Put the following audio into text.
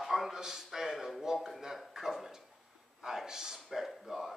Understand and walk in that covenant, I expect God.